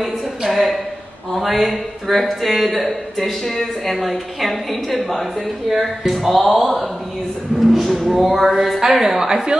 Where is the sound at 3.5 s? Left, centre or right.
Centre.